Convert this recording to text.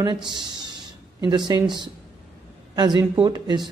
Units in the sense as input is